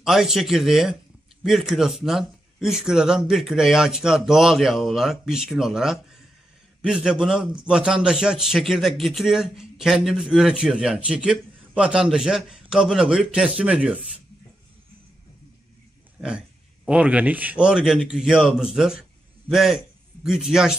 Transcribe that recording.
Ay çekirdeği 1 kilosundan 3 kilodan 1 kilo yağ çıkar doğal yağ olarak, pişkin olarak. Biz de bunu vatandaşa çekirdek getiriyor, kendimiz üretiyoruz yani çekip vatandaşa kabına koyup teslim ediyoruz. Yani Organik. Organik yağımızdır ve güç yaş.